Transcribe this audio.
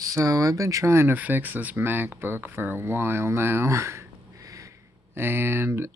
So I've been trying to fix this MacBook for a while now, and